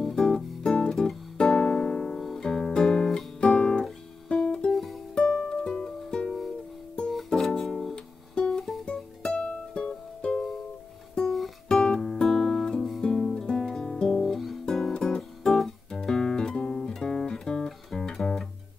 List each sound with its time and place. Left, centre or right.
0.1 s music: centre
7.1 s music: centre
11.1 s music: centre
11.7 s guitar: centre
14.2 s guitar: centre
14.7 s music: centre